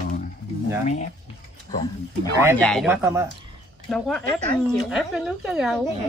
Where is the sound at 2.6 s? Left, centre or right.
Centre.